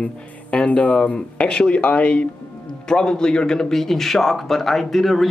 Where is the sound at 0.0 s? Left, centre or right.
Left.